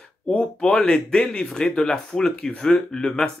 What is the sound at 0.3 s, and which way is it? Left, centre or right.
Speech, centre.